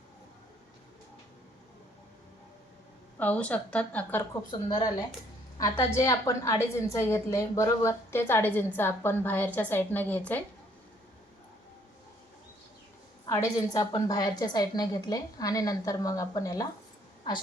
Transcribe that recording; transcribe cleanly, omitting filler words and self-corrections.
पाहू शकतात आकार खूप सुंदर आलाय. आता जे आपण 2.5 इंच घेतले बरोबर तेच 2.5 इंच आपण बाहेरच्या साईडनं घ्यायचंय. 2.5 इंच आपण बाहेरच्या साईडनं घेतले आणि नंतर मग आपण याला अशा.